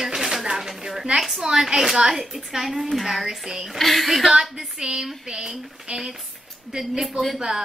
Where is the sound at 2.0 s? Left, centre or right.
Centre.